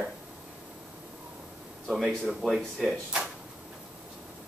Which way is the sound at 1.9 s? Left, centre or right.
Centre.